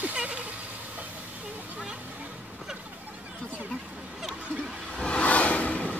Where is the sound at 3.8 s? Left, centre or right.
Centre.